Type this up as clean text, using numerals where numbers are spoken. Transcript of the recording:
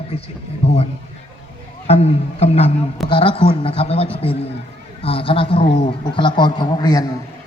ไปสิทธิ์พร ท่านกำนัน ประการคุณนะครับ ไม่ว่าจะเป็นคณะครูบุคลากรของโรงเรียน